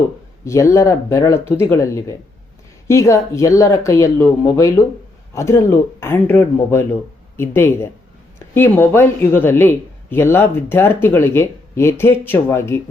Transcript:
ಎಲ್ಲರ ಬೆರಳ ತುದಿಗಳಲ್ಲಿವೆ. ಈಗ ಎಲ್ಲರ ಕೈಯಲ್ಲೂ ಮೊಬೈಲು, ಅದರಲ್ಲೂ ಆ್ಯಂಡ್ರಾಯ್ಡ್ ಮೊಬೈಲು ಇದ್ದೇ ಇದೆ. ಈ ಮೊಬೈಲ್ ಯುಗದಲ್ಲಿ ಎಲ್ಲ ವಿದ್ಯಾರ್ಥಿಗಳಿಗೆ ಯಥೇಚ್ಛವಾಗಿ.